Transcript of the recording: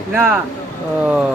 না। ও।